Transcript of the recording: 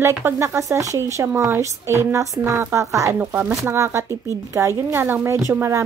Like pag nakasachet siya, Mars, eh mas nakakaano ka, mas nakakatipid ka. Yun nga lang, medyo marami.